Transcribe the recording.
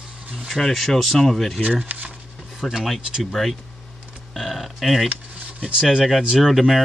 I'll try to show some of it here. Freaking light's too bright. Anyway, it says I got 0 demerit.